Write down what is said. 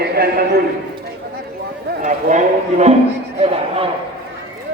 การทำบุญ ของพี่น้องไทบ้านเฮา